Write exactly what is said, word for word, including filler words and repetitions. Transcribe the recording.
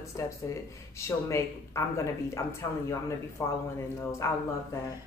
Footsteps that she'll make, I'm gonna be, I'm telling you, I'm gonna be following in those. I love that.